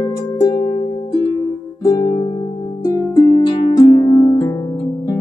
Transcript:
(no speech)